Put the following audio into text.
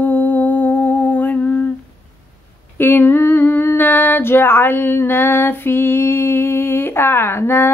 إنا جعلنا في أعناقهم.